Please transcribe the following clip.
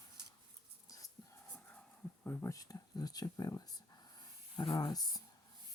Вибачте, зачепилася. Раз.